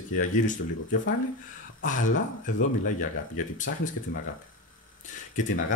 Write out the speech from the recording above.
Και αγύριστο λίγο κεφάλι, αλλά εδώ μιλάει για αγάπη, γιατί ψάχνεις και την αγάπη. Και την αγάπη.